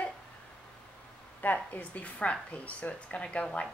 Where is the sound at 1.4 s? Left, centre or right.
Left.